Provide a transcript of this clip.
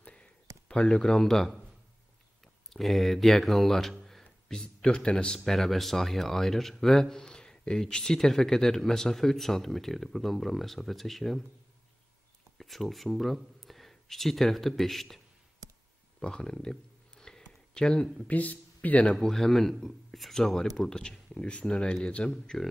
Paralleloqramda diaqonallar biz 4 dənə bərabər sahəyə ayırır və kiçik tərəfə qədər məsafə 3 sm-dir. Buradan bura məsafə çəkirəm. 3 olsun bura. Kiçik tərəfdə 5-dir. Baxın indi. Gəlin biz bir dənə bu həmin üçbucaq var buradakı. İndi üstündən rəngləyəcəm, görün.